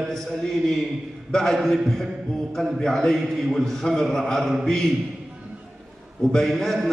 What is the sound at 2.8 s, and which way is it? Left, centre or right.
A man's voice, centre.